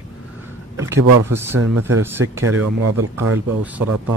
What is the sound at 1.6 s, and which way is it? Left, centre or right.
Speech, right.